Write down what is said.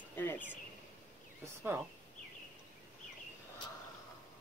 And it's... Just smell.